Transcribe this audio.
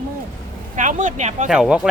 เช้ามืดเนี่ยพอ แถวพวก